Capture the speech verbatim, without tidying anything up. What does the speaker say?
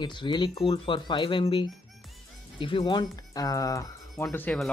It's really cool for five M B. If you want, uh, want to save a lot.